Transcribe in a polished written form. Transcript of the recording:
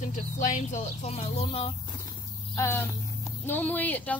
Into flames while it's on my lawnmower. Normally it doesn't.